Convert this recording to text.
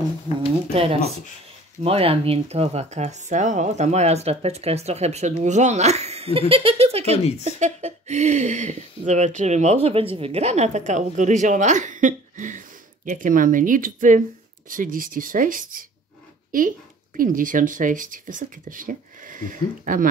Teraz No cóż. Moja miętowa kasa. O, ta moja zdrapeczka jest trochę przedłużona. To nic. Zobaczymy, może będzie wygrana taka ugryziona. Jakie mamy liczby? 36 i 56. Wysokie też, nie? A